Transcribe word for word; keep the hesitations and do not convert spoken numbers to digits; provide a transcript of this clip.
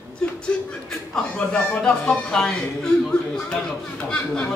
Ah, brother, brother, stop crying. Okay, stand up, sit down.